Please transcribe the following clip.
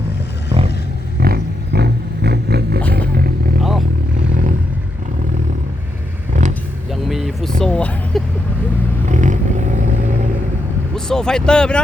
เอา ยังมีฟุตโซ ฟุตโซไฟเตอร์พี่น้อง